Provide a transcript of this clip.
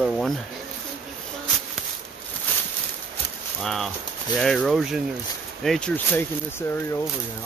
One. Wow. Yeah, erosion, nature's taking this area over now.